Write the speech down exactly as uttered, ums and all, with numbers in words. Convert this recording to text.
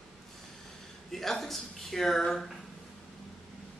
The ethics of care.